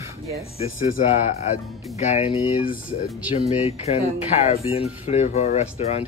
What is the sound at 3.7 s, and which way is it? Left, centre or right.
Speech, left.